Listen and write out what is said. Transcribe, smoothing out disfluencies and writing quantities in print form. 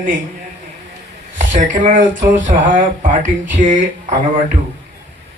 సెకన్లతో సహా పాటించే అలవాటు.